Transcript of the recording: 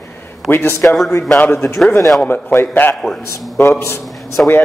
We discovered we'd mounted the driven element plate backwards. Oops. So we had